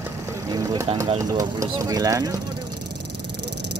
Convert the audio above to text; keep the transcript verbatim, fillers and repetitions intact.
Minggu tanggal dua puluh sembilan.